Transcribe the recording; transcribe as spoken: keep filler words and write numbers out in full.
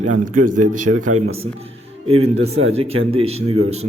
Yani gözleri dışarı kaymasın. Evinde sadece kendi eşini görsün.